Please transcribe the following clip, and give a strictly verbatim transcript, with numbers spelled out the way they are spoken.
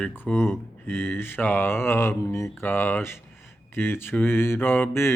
রেখো হিসাব নিকাশ, কিছুই রবে।